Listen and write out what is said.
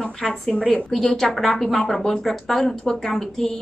ក្នុងខេត្តសៀមរាបគឺយើងចាប់ផ្ដើមពីម៉ោង9ព្រឹកទៅនឹងធ្វើកម្មវិធី។